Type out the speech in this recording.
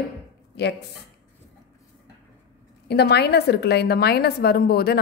X. இந்த minus இருக்குல்ல, இந்த மைனஸ் வரும்போது.